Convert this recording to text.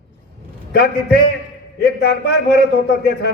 का तिथे एक दरबार भरत होता त्या.